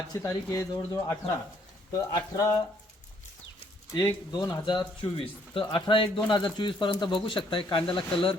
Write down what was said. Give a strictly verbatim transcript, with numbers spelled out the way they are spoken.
आजची तारीख आहे जवळजवळ अठरा, तर अठरा एक दोन हजार चोवीस, तर अठरा एक दोन हजार चोवीस पर्यंत बघू शकताय कांद्याला कलर.